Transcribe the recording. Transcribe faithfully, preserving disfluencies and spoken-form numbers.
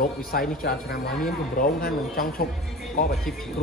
វិស័យនេះច្រើនឆ្នាំហើយមានគម្រោងថានឹងចង់ឈប់ប្រកបអាជីពជាគ្រូ។